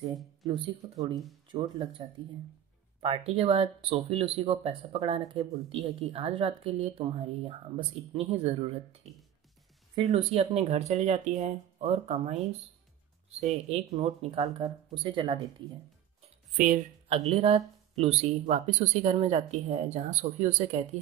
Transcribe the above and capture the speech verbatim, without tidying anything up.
Lucy को थोड़ी चोट लग जाती है। पार्टी के बाद सोफी लूसी को पैसा पकड़ा रखे बोलती है कि आज रात के लिए तुम्हारी यहाँ बस इतनी ही ज़रूरत थी। फिर लूसी अपने घर चली जाती है और कमाई से एक नोट निकाल कर उसे जला देती है। फिर अगली रात लूसी वापस उसी घर में जाती है जहाँ सोफी उसे कहती है।